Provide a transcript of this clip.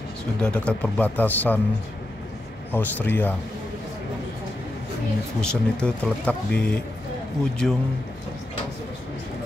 Sudah dekat perbatasan Austria. Ini Füssen itu terletak di ujung.